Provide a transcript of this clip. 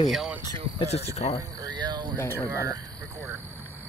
It's just a car. Don't worry about it. Recorder.